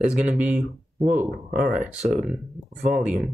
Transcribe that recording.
There's gonna be, whoa, all right, so volume.